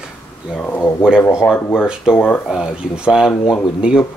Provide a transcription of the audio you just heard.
or whatever hardware store. If you can find one with neoprene.